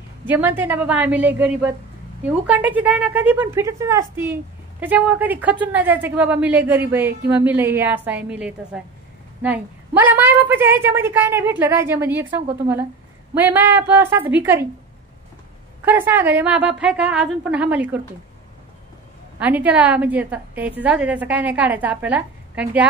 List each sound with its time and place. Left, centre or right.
0.3 s a woman's voice: centre
15.8 s a woman's voice: centre
19.4 s a woman's voice: centre